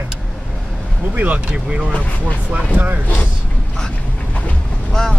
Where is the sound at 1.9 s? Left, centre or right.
Left.